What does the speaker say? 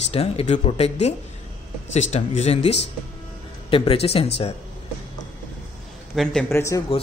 System, it will protect the system using this temperature sensor. When temperature goes